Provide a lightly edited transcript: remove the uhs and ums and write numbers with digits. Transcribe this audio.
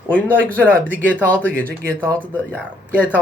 Oyunlar güzel abi. Bir de GTA 6 gelecek. GTA 6 da ya GTA.